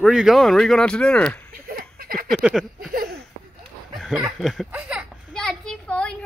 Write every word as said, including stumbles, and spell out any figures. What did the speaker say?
Where are you going? Where are you going out to dinner? Yeah, keep following.